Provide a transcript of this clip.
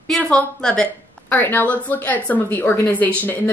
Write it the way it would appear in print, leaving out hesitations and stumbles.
Beautiful, love it. All right, now let's look at some of the organization in the